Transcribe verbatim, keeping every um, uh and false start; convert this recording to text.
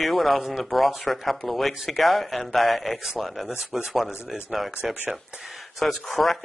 When I was in the Barossa a couple of weeks ago, and they are excellent, and this, this one is, is no exception. So let's crack